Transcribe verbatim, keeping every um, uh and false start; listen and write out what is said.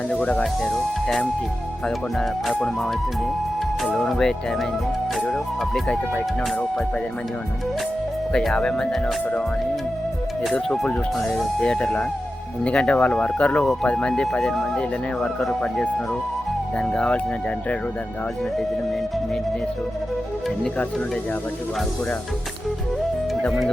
మంది కూడా కావట్లేరు. టైంకి పదకొండు పదకొండు మా అవుతుంది. లోన్ పోయే టైం అయింది. మీరు పబ్లిక్ అయితే బయటనే ఉన్నారు. పది పదిహేను మంది ఉన్నారు. ఒక యాభై మంది అని వస్తారు అని ఎదురు చూపులు చూస్తున్నారు థియేటర్లో. ఎందుకంటే వాళ్ళ వర్కర్లు ఒక పది మంది పదిహేను మంది ఇలానే వర్కర్లు పనిచేస్తున్నారు. దానికి కావాల్సిన జనరేటర్, దానికి కావాల్సిన డీజిల్ మెయింటెనెన్స్, ఎన్ని ఖర్చులు ఉంటాయి కాబట్టి వారు కూడా ఇంతకుముందు.